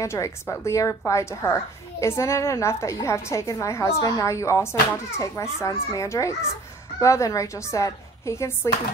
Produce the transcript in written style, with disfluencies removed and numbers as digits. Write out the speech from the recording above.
Mandrakes. But Leah replied to her, "Isn't it enough that you have taken my husband? Now you also want to take my son's mandrakes?" "Well then," Rachel said, "he can sleep with